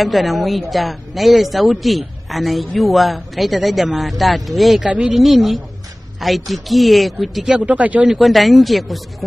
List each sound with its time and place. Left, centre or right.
0.0 s a woman's voice: centre
7.5 s speech: centre
8.1 s a woman's voice: centre